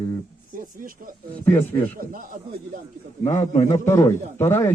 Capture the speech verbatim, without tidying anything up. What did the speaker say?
Спецвишка, э, Спецвишка. На одной делянке только. На одной, на второй. Вторая.